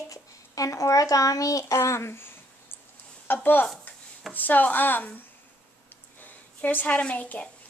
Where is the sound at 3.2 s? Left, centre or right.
Left.